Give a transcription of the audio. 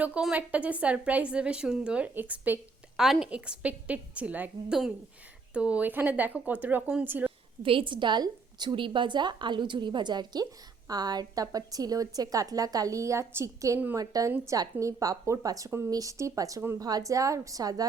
এরকম একটা যে সারপ্রাইজ দেবে সুন্দর, আনএক্সপেক্টেড ছিল একদমই। তো এখানে দেখো কত রকম ছিল, ভেজ ডাল, ঝুরি ভাজা, আলু ঝুরি ভাজা আর কি। আর তারপর ছিল হচ্ছে কাতলা কালিয়া, চিকেন, মাটন, চাটনি, পাঁপড়, 5 রকম মিষ্টি, 5 রকম ভাজা, সাদা।